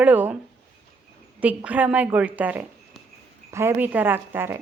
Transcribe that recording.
ದಿಗ್ಭ್ರಮೆಗೊಳ್ತಾರೆ, ಭಯಭೀತರಾಗ್ತಾರೆ.